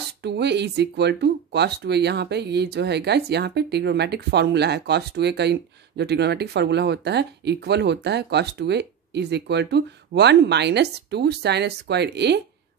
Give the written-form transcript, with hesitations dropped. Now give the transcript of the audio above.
2a is equal to cos 2a। यहाँ पे ये जो है गाइस, यहाँ पे ट्रिग्नोमेट्रिक फार्मूला है। cos 2a का जो ट्रिग्नोमेट्रिक फार्मूला होता है इक्वल होता है cos 2a is equal to 1 minus 2 sine square A।